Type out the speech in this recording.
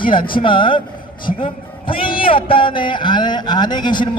않지만 지금 뿌잉이 왔다네 안에 계시는.